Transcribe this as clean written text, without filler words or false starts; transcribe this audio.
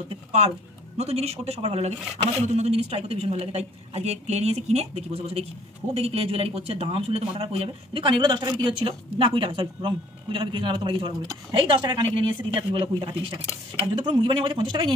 করতে পারো। নতুন জিনিস করতে সবার ভালো লাগে, আমার তো নতুন নতুন জিনিস ট্রাই করতে ভীষণ ভালো লাগে। তাই আজকে ক্লে নিয়ে এসে কিনে দেখি, বসে বসে দেখি, খুব দেখি ক্লে জুয়েলারি পড়ছে, দাম শুনলে তো মাথা খারাপ হয়ে যাবে। কিন্তু কানেরগুলো 10 টাকা বিক্রি হচ্ছিল, না 20 টাকা, সরি রং, 20 টাকা বিক্রি হচ্ছিল, আবার তোমরা গিয়ে ঝগড়া করবে, এই 10 টাকা কানে কিনে নিয়ে এসে দিদি, তুমি বলো 20 টাকা 30 টাকা, একজন তো পুরো মুরগি বানিয়ে আমাকে 50 টাকায় নিয়ে।